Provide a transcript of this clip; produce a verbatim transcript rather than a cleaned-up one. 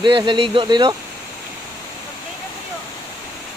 Di sa ligo din, no?